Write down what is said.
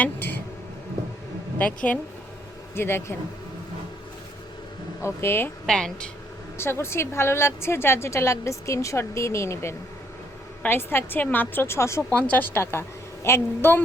Pant দেখেন, যে দেখেন, ওকে প্যান্ট। আশা করছি ভালো লাগছে। যার যেটা লাগবে স্ক্রিনশট দিয়ে নিয়ে নেবেন। প্রাইস থাকছে মাত্র 650 টাকা, একদম।